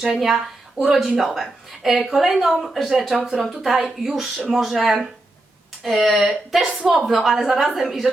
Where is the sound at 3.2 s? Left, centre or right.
Centre.